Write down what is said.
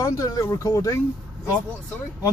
I'm doing a little recording. What, sorry? I'm